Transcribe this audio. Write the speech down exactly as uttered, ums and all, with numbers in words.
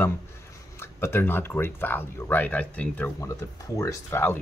But they're not great value, right? I think they're one of the poorest value.